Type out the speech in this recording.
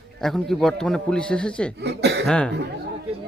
এখন কি বর্তমানে পুলিশ এসেছে? হ্যাঁ।